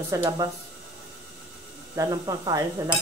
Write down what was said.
Sa labas. Wala nang pangkain sa labas.